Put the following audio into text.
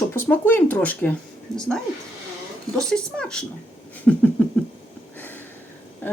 Посмакуємо трошки. Знаєте, досить смачно.